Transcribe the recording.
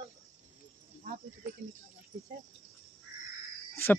सब।